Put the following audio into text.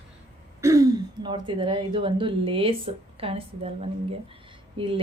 ನೋಡ್ತಿದ್ದಾರೆ, ಇದು ಒಂದು ಲೇಸ್ ಕಾಣಿಸ್ತಿದೆ ಅಲ್ವಾ ನಿಮಗೆ? ಈ.